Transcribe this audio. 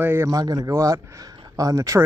Am I going to go out on the trail?